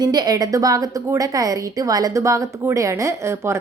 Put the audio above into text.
ഇതിന്റെ ഇടതുഭാഗത്ത് കൂടെ കയറിയിട്ട് വലതുഭാഗത്ത് കൂടെയാണ്.